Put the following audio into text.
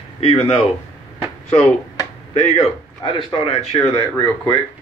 Even though, so there you go. I just thought I'd share that real quick.